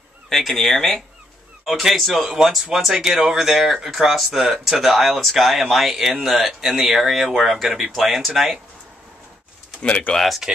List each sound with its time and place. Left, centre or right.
0.3 s speech: centre
9.8 s speech: left
10.1 s speech: centre